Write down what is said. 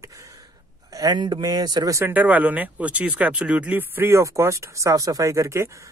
And में service centre वालों ने उस चीज़ को absolutely free of cost साफ सफाई करके।